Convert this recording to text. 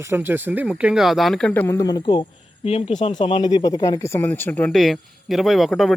స్పష్టం చేసింది. ముఖ్యంగా దానికంటే ముందు మనకు పిఎం కిసాన్ సమ్మాన్ నిధి పథకానికి సంబంధించినటువంటి 21వ.